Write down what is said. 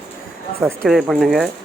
Subscribe பண்ணுங்கள்.